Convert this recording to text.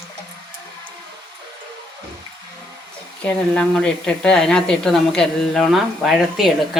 ചിക്കനെല്ലാം കൂടി ഇട്ടിട്ട് അതിനകത്തിട്ട് നമുക്ക് എല്ലാം വഴറ്റിയെടുക്കണം.